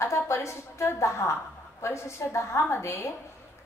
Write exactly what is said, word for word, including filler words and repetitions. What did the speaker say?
आता परिशिष्ट दहा, परिशिष्ट दहामध्ये.